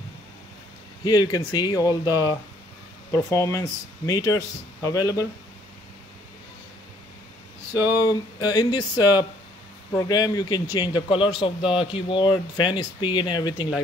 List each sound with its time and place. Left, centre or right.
1.0 s speech: centre
7.7 s speech: centre